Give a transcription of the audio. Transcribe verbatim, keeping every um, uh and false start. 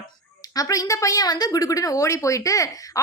அப்புறம் இந்த பையன் வந்து குடுகுடுன்னு ஓடி போயிட்டு.